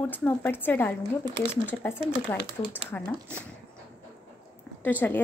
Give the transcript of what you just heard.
Fruits मैं ऊपर से डालूँगी because मुझे पसंद है ड्राई फ्रूट्स खाना। तो चलिए।